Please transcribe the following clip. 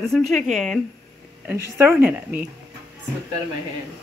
Some chicken, and she's throwing it at me. Slipped out of my hand.